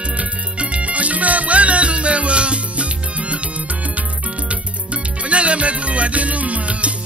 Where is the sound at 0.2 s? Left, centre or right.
Right.